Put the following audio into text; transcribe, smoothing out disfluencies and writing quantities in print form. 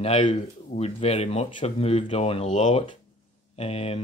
Now would very much have moved on a lot.